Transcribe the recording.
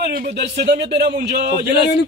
داره صدا میاد برم اونجا. یه لحظه.